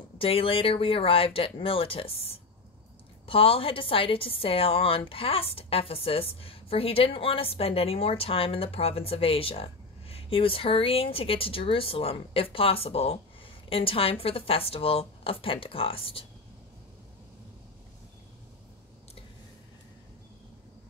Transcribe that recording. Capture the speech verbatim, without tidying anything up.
Day later, we arrived at Miletus. Paul had decided to sail on past Ephesus, for he didn't want to spend any more time in the province of Asia. He was hurrying to get to Jerusalem, if possible, in time for the festival of Pentecost.